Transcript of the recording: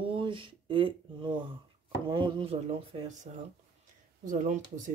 Rouge et noir. Comment nous allons faire ça? Nous allons procéder.